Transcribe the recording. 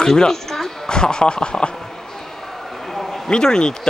首だ。緑に行きた。